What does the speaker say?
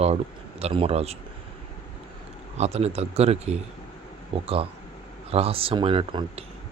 ధర్మరాజు. అతని దగ్గరికి ఒక రహస్యమైనటువంటి.